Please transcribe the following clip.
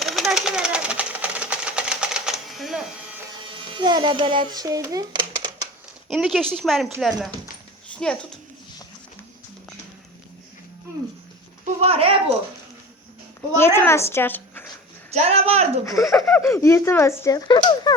Buradakı belədir. Bu da elə belə bir şeydir. İndi keçdik mənimkilərinə. Hüsniyə tut. Bu var bu. Bu var Yetim bu. əsgər. Canavardır bu. Yetim əsgər.